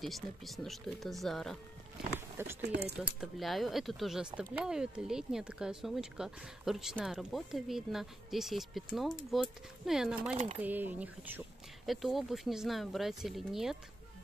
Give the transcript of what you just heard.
Здесь написано, что это Zara. Так что я эту оставляю. Эту тоже оставляю. Это летняя такая сумочка. Ручная работа видно. Здесь есть пятно. Вот. Ну и она маленькая, я ее не хочу. Эту обувь не знаю, брать или нет.